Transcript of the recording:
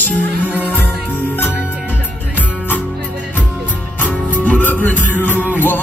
Whatever you want.